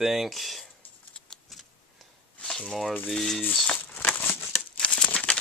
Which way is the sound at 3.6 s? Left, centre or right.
Left.